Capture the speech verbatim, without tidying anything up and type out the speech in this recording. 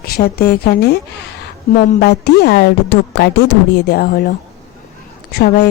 একসাথে এখানে মোমবাতি আর ধূপকাঠি ধরিয়ে দেওয়া হলো। সবাই।